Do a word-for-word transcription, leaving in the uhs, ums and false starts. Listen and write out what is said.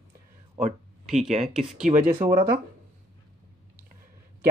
और ठीक है, किसकी वजह से हो रहा था?